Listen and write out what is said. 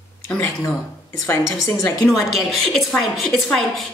I'm like, no, it's fine. Nthabiseng's like, you know what, girl, it's fine, it's fine.